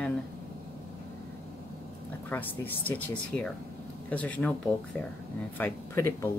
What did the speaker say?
Across these stitches here, because there's no bulk there. And if I put it below